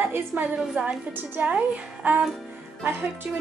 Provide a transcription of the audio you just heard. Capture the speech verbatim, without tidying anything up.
That is my little design for today. Um, I hope you